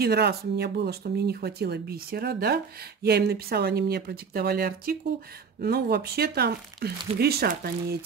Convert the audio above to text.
Один раз у меня было, что мне не хватило бисера, да, я им написала, они мне продиктовали артикул, но вообще-то грешат они.